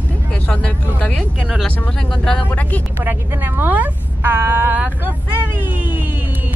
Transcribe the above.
Que son del club también, que nos las hemos encontrado por aquí. Y por aquí tenemos a Josebi.